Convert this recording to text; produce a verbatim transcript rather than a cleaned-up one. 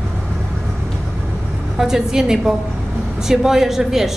Chociaż z jednej, bo się boję, że wiesz,